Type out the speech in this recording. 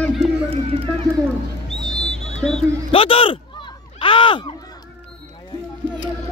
Motor! Ah!